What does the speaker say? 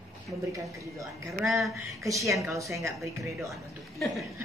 Memberikan keridhaan karena kesian kalau saya nggak beri keridhaan untuk dia.